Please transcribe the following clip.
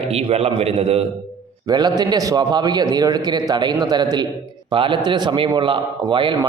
ഈ വെള്ളം വരുന്നത്. വെള്ളത്തിന്റെ സ്വാഭാവിക നീരൊഴുക്കിനെ തടയുന്ന തരത്തിൽ പാലത്തിന് സമീപമുള്ള വയൽ.